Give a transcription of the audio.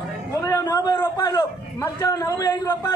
ఉదయం 40 రూపాయలు, మధ్యాహ్నం 45 రూపాయలు.